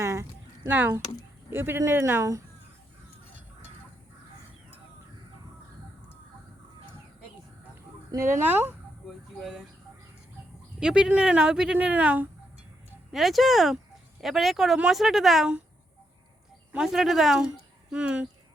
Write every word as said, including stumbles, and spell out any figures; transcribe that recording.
হ্যাঁ, নাও, ইউপিটা নেড়ে নাও। নেড়ে নাও, ইউপিটা নেড়ে নাও, ইউপিটা নেড়ে নাও। নেড়েছো? এবার এ করো, মশলাটা দাও, মশলাটা দাও। হুম।